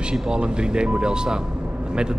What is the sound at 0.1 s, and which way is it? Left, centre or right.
Speech, right.